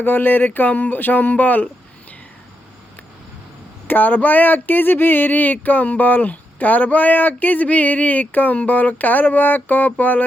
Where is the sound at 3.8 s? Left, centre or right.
Left.